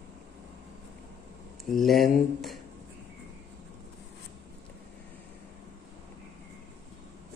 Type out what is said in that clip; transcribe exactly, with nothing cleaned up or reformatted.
Length.